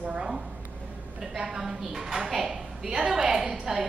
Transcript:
Swirl. Put it back on the heat. Okay, the other way I didn't tell you.